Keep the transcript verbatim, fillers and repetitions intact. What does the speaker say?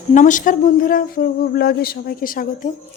নমস্কার বন্ধুরা, প্রভু ব্লগে সবাইকে স্বাগত।